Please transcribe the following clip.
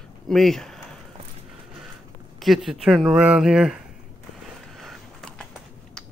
Me get you turned around here.